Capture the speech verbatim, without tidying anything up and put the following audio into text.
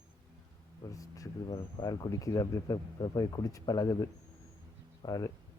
குடிச்சிட்டு இருக்குது பாருங்க. பால் குடிக்குது. அப்படி போய் போய் குடிச்சு பழகுது பால்.